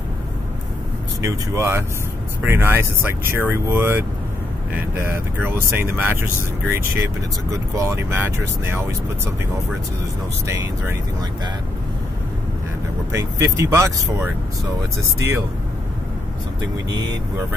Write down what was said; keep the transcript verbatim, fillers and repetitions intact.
It's new to us. It's pretty nice. It's like cherry wood. And uh, the girl was saying the mattress is in great shape and it's a good quality mattress, and they always put something over it so there's no stains or anything like that. And uh, we're paying fifty bucks for it, so it's a steal. Something we need. We're